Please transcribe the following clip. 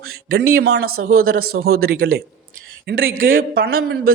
கண்ணியமான சகோதர சகோதரிகளே, இன்றைக்கு பணம் என்பது